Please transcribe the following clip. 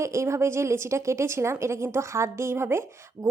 এইভাবে যে লেচিটা কেটেছিলাম এটা কিন্তু হাত দিয়ে এইভাবে।